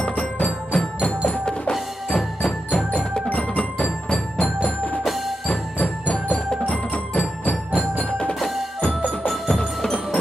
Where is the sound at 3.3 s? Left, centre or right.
Left.